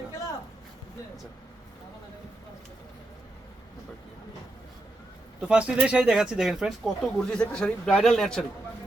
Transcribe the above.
তো ফার্স্টে যে শাড়ি দেখাচ্ছি, দেখেন ফ্রেন্ডস কত গর্জিয়াস একটা শাড়ি, ব্রাইডাল নেট শাড়ি।